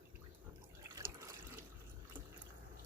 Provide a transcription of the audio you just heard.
(no speech)